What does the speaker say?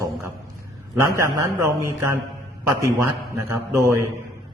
งฆ์ครับ หลังจากนั้นเรามีการปฏิวัตินะครับ โดย